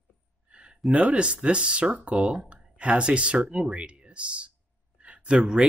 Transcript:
Notice this circle has a certain radius. The